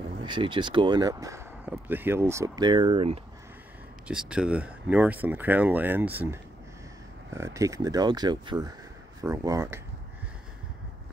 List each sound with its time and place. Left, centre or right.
0.2 s speech: centre
4.1 s speech: centre